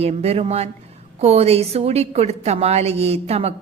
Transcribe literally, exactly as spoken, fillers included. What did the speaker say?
எம்பெருமான் கோதை சூடிக் கொடுத்த மாலையை தமக்கு.